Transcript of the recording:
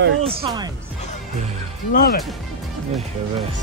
Old times. Love it. Look at this.